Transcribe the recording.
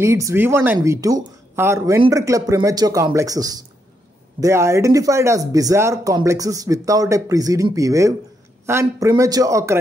Leads V1 and V2 are ventricular premature complexes. They are identified as bizarre complexes without a preceding P wave and premature occur.